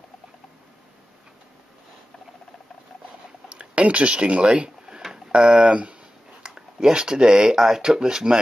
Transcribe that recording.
Interestingly, yesterday I took this